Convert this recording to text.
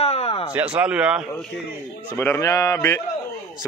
Sehat selalu ya. Oke. Sebenarnya.